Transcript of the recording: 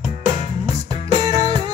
Must have been a